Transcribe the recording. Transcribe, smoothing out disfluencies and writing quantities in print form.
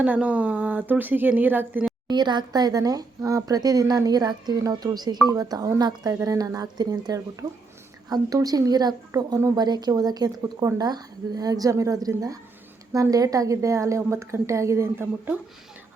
ನಾನು ತುಳಸಿಗೆ ನೀರು ಹಾಕ್ತೀನಿ. ನೀರು ಹಾಕ್ತಾ ಇದ್ದಾನೆ. ಪ್ರತಿದಿನ ನೀರು ಹಾಕ್ತೀವಿ ನಾವು ತುಳಸಿಗೆ. ಇವತ್ತು ಅವನು ಹಾಕ್ತಾ ಇದ್ದಾನೆ, ನಾನು ಹಾಕ್ತೀನಿ ಅಂತ ಹೇಳ್ಬಿಟ್ಟು. ಅವ್ನು ತುಳಸಿಗೆ ನೀರು ಹಾಕ್ಬಿಟ್ಟು ಅವನು ಬರೆಯೋಕ್ಕೆ ಓದೋಕ್ಕೆ ಅಂತ ಕೂತ್ಕೊಂಡ, ಎಕ್ಸಾಮ್ ಇರೋದ್ರಿಂದ. ನಾನು ಲೇಟಾಗಿದ್ದೆ, ಅಲ್ಲೇ 9 ಗಂಟೆ ಆಗಿದೆ ಅಂತ ಅಂದ್ಬಿಟ್ಟು.